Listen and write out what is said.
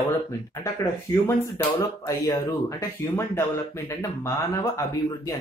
Development అంటే అక్కడ humans develop అయ్యారు అంటే హ్యూమన్ డెవలప్మెంట్ అంటే మానవ అభివృద్ధి.